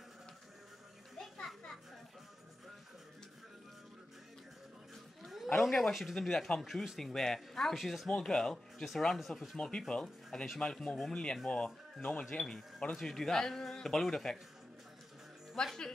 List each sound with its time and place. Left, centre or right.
1.1 s children playing: centre
5.2 s a sound: centre
5.8 s a man's voice: centre
7.7 s speech: centre
8.1 s a man's voice: centre
9.6 s a man's voice: centre
10.0 s speech: centre
10.6 s a man's voice: centre
12.3 s a man's voice: centre
15.5 s a man's voice: centre